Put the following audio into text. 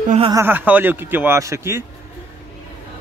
Olha o que que eu acho aqui.